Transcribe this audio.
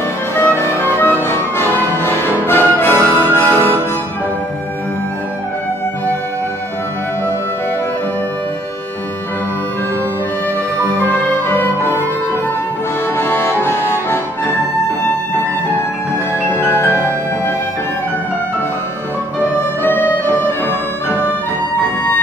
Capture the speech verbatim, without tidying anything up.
(no speech)